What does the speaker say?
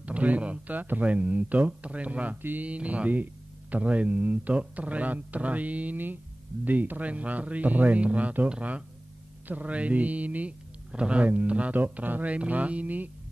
Trenta, Trento, Trentini, di Trento, Trentrini, di Trentrini, Trento, Trenini, Trento, Tremini.